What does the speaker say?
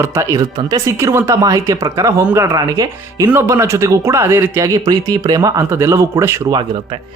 ಬರ್ತಾ ಇರುತ್ತಂತೆ. ಸಿಕ್ಕಿರುವಂತಹ ಮಾಹಿತಿಯ ಪ್ರಕಾರ ಹೋಮ್ಗಾರ್ಡ್ ರಾಣಿಗೆ ಇನ್ನೊಬ್ಬನ ಜೊತೆಗೂ ಕೂಡ ಅದೇ ರೀತಿಯಾಗಿ ಪ್ರೀತಿ, ಪ್ರೇಮ ಅಂತದೆಲ್ಲವೂ ಕೂಡ ಶುರುವಾಗಿರುತ್ತೆ.